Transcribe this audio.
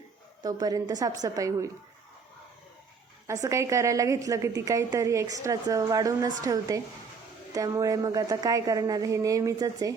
तोपर्यंत साफसफाई होईल. असं काही करायला घेतलं की ती काहीतरी एक्स्ट्राचं वाढवूनच ठेवते, त्यामुळे मग आता काय करणार, हे नेहमीचंच आहे.